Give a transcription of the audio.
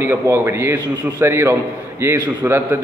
நீங்க போக வேண்டும். இயேசு சரீரம், இயேசு ரத்தத்தை.